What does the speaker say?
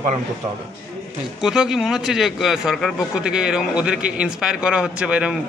পালন করতে হবে। কোথাও কি মনে হচ্ছে যে সরকারের পক্ষ থেকে এরকম ওদেরকে ইন্সপায়ার করা হচ্ছে বা এরকম?